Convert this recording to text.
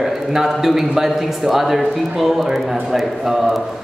Not doing bad things to other people or not like.